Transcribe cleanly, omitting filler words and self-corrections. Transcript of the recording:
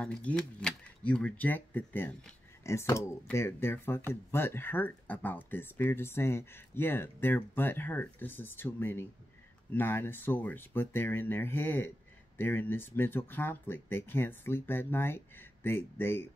To give you. You rejected them. And so they're fucking butt hurt about this. Spirit is saying, yeah, they're butt hurt. This is too many. Nine of Swords. But they're in their head. They're in this mental conflict. They can't sleep at night. They